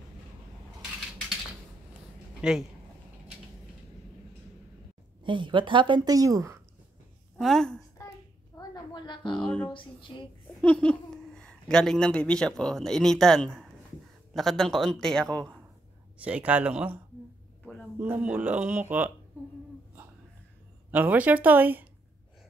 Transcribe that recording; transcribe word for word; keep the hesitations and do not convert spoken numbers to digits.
Hey. Hey, what happened to you? Ha? Start. Oh, namula ka, oh, rosy cheeks. Galing ng baby shop, oh. Nainitan. Lakad ng kaunti ako. Siya ikalong, oh. Pulang Namula ang mukha. Oh, where's your toy?